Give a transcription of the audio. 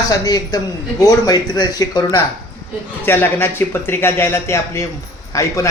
आणि एकदम गोड मैत्रीण अशी करुणा, तिच्या लग्नाची पत्रिका द्यायला ते आपली आई पण.